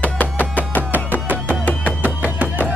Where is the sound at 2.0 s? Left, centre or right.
Right.